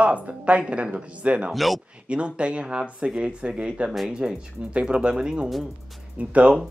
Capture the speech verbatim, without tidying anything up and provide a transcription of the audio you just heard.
Gosta. Tá entendendo o que eu quis dizer? Não? Nope. E não tem errado ser gay de ser gay também, gente. Não tem problema nenhum. Então,